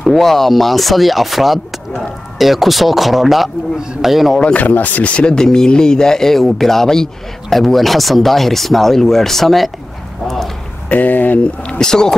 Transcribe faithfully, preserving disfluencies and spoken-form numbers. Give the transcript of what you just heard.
Waa maansadii afraad ee ku soo korodha ayaynu odhan karnaa silsiladda miinleyda ee uu bilaabay Abwaan Xasan Daahir Ismaaciil Weersame, isagoo.